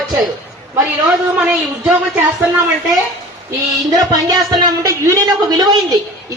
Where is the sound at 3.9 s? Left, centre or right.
Right.